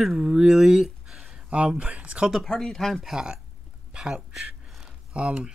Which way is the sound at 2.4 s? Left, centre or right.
Centre.